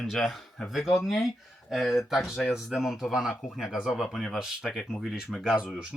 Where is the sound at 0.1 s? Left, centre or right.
Centre.